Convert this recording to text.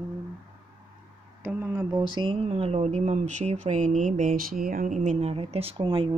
Itong mga bossing, mga lodi, mamshi, freni, beshi, ang iminarites ko ngayon.